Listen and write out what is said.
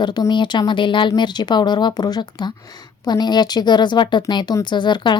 तर तुम्ही याच्यामध्ये लाल मिरची पावडर वापरू शकता, पण याची गरज वाटत नाही. तुमचं जर काळा.